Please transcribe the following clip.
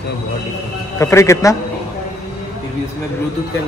बहुत डिफरेंस। टपरी कितना? फिर भी उसमें ब्लूटूथ का।